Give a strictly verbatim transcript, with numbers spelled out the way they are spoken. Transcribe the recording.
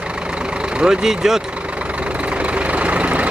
Вроде идет.